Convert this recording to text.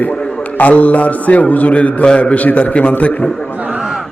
আল্লাহর চেয়ে হুজুরের দয়া বেশি, তার কি মান থাকলো?